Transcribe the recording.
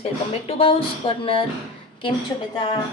Welcome back to Bhav's Corner. કેમ છો બધા?